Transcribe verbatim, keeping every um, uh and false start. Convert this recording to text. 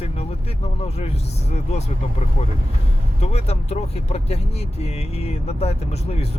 Сильно летить, але воно вже з досвідом приходить. То ви там трохи протягніть і, і надайте можливість.